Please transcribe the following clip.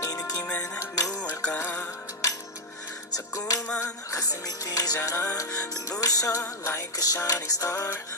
이 느낌은 무엇일까? 자꾸만 가슴이 뛰잖아. 눈부셔 like a shining star.